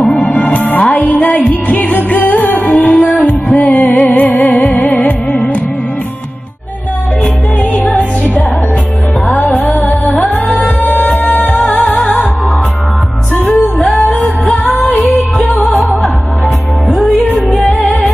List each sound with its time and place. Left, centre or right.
0.0 s music: centre
0.3 s music: left
2.6 s music: left
7.9 s music: left
9.3 s music: left
15.4 s music: left
17.3 s music: left
17.6 s music: centre